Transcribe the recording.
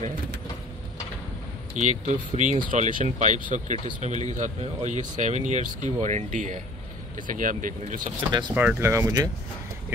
ये एक तो free installation pipes और किट इसमें मिलेगी साथ में, और ये 7 इयर्स की वारंटी है, जैसे कि आप देख रहे हैं। जो सबसे बेस्ट पार्ट लगा मुझे।